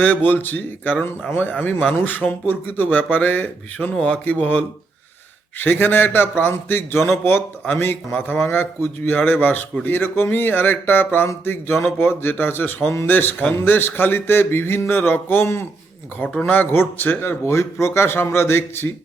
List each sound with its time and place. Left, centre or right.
0.0 s speech: left
8.4 s speech: left